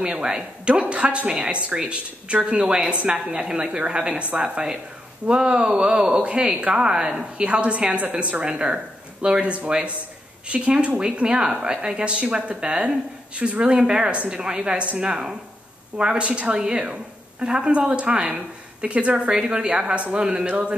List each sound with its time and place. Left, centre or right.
0.0 s speech: right
7.4 s a woman's voice: right